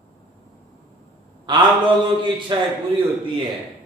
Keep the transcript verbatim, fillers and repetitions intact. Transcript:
आप लोगों की इच्छाएं पूरी होती है।